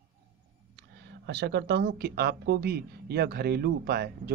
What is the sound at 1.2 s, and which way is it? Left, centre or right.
Speech, right.